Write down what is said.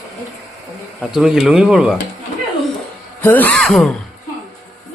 আর তুমি কি লুঙ্গি পরবা?